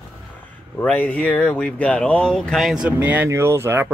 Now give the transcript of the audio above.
Right here, we've got all kinds of manuals,